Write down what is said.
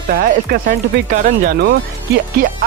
है। इसका साइंटिफिक कारण जानो कि।